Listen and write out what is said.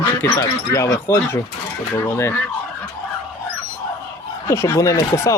Так, я виходжу, щоб вони не кусали.